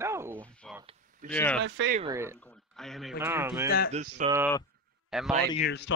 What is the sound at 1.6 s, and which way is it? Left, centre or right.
Speech, right.